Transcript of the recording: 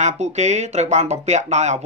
ពួកគេត្រូវបានបំពាក់ដោយអាវុធ។